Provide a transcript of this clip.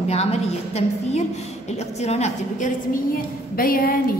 بعملية تمثيل الاقترانات اللوغاريتمية بيانيا.